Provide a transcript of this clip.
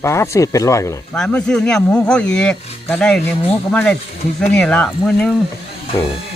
ป้าดซื้อเป็นร้อยอยู่นะ บาดมาซื้อเนี่ยหมูเขาอีก ก็ได้เนี่ยหมูก็มาได้ถึงตัวนี้ละมื้อนึง อืม